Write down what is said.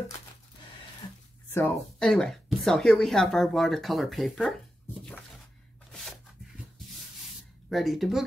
So anyway, so here we have our watercolor paper ready to boogie.